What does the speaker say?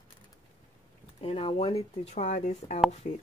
And I wanted to try this outfit.